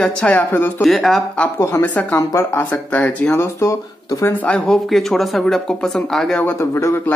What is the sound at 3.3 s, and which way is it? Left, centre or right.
Speech, left.